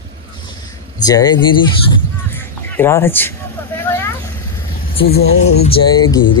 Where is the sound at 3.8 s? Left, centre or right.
Centre.